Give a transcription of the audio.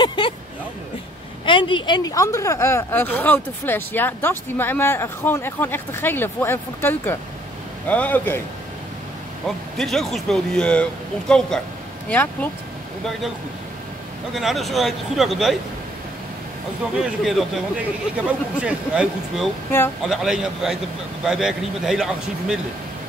En die andere grote fles, ja, dat is die, maar gewoon echt de gele voor de keuken. Ah, oké. Want dit is ook goed spul, die ontkalker. Ja, klopt. Dat werkt ook goed. Oké, nou, dat is goed dat ik het weet. Als ik dan weer eens een keer dat, want ik heb ook op zich heel goed spul. Ja. Alleen wij werken niet met hele agressieve middelen.